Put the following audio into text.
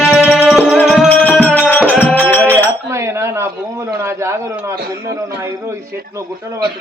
ఎవరి ఆత్మ అయినా నా భూములు, నా జాగలు, నా పిల్లలు, నా ఇల్లు, ఈ చెట్లు గుట్టలు పట్టు.